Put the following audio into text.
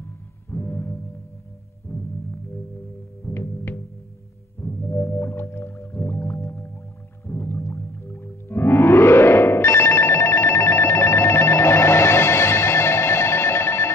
(no speech)